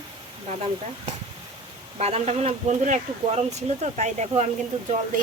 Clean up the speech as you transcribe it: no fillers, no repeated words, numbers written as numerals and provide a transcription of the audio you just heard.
বাদামটা মানে বন্ধুরা একটু গরম ছিল তো, তাই দেখো আমি কিন্তু জল দিই।